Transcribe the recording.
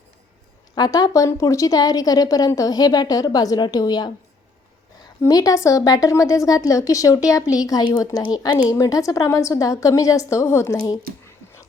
आता आपण पुढची तयारी करेपर्यंत हे बॅटर बाजूला ठेवूया. मीठ असं बॅटरमध्येच घातलं की शेवटी आपली घाई होत नाही आणि मिठाचं प्रमाणसुद्धा कमी जास्त होत नाही.